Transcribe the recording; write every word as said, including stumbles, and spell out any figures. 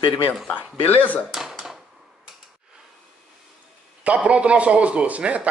Experimentar, beleza? Tá pronto o nosso arroz doce, né? Tá.